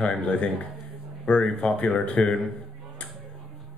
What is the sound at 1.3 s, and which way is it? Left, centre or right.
Speech, left.